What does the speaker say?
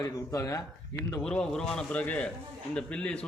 கொடுத்தாங்க. இந்த உருவம் உருவான பிறகு இந்த பில்லி.